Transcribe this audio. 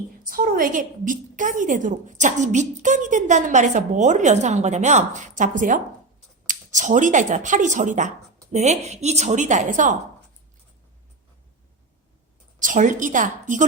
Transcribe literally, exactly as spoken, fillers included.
서로에게 밑간이 되도록. 자, 이 밑간이 된다는 말에서 뭐를 연상한 거냐면, 자, 보세요. 저리다 있잖아. 팔이 저리다. 네. 이 저리다에서 절이다. 이걸.